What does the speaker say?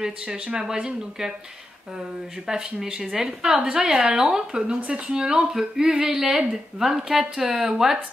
Je vais être chez ma voisine, donc je vais pas filmer chez elle. Alors déjà il y a la lampe, donc c'est une lampe UV LED 24 watts.